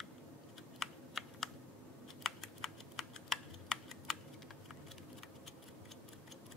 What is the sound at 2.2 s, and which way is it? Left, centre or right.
Typing, left.